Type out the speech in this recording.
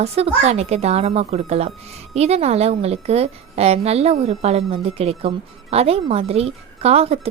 பசுவுக்கு அன்னைக்கு தானமாக கொடுக்கலாம். இதனால் உங்களுக்கு நல்ல ஒரு பலன் வந்து கிடைக்கும். அதே மாதிரி காகத்துக்கு.